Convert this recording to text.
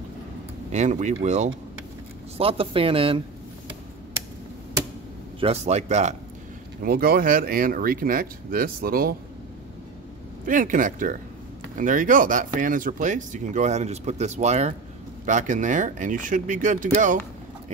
And we will slot the fan in just like that. And we'll go ahead and reconnect this little fan connector. And there you go, that fan is replaced. You can go ahead and just put this wire back in there and you should be good to go.